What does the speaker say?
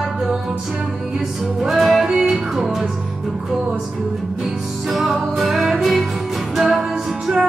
Don't tell me it's a worthy cause. No cause could be so worthy. If love is a drug.